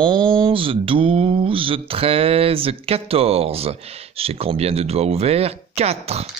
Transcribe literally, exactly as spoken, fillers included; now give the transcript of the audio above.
onze, douze, treize, quatorze. J'ai combien de doigts ouverts? quatre.